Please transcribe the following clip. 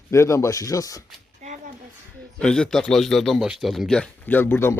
Nereden başlayacağız? Nereden başlayacağız? Önce taklacılardan başlayalım. Gel. Gel buradan.